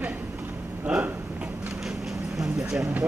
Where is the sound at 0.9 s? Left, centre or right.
Centre.